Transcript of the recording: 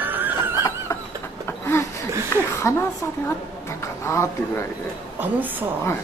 一回花座であったかなっていうぐらいで。あのさ、はい。